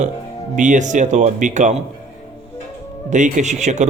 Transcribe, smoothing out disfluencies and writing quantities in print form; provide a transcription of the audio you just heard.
BSc ಅಥವಾ BCom. ದೈಹಿಕ ಶಿಕ್ಷಕರು.